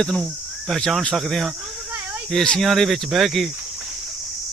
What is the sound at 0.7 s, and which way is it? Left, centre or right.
Speech, centre.